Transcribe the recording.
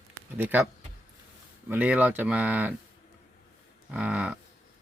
สวัสดีครับ วันนี้เราจะมา